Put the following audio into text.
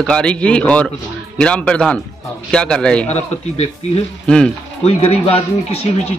सरकारी की और ग्राम प्रधान क्या कर रहे हैं? अरबपति व्यक्ति है। कोई गरीब आदमी किसी भी चीज।